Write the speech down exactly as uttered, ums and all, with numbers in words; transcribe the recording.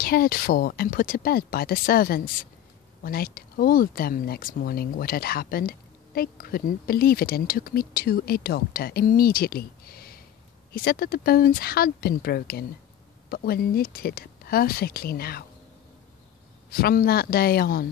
Cared for and put to bed by the servants. When I told them next morning what had happened, they couldn't believe it and took me to a doctor immediately. He said that the bones had been broken, but were knitted perfectly now. From that day on,